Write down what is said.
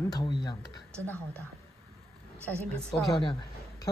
头一样的，真的好大，小心别刺多漂亮啊！